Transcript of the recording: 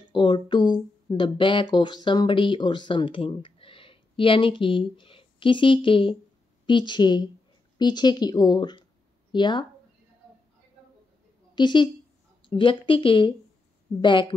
or to the back of somebody or something, यानी कि किसी के पीछे, पीछे की ओर या किसी व्यक्ति के बैक।